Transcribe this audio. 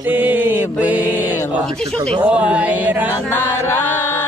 Ты была. Ой, рано.